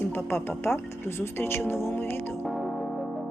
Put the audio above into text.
Всім па-па-па-па, до зустрічі в новому відео.